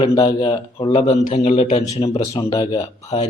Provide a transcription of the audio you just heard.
ഉണ്ടാകുക, ഉള്ള ബന്ധങ്ങളിൽ ടെൻഷനും പ്രശ്നം ഉണ്ടാകുക, ഭാര്യ.